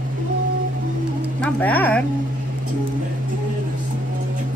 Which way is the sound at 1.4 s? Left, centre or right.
Centre.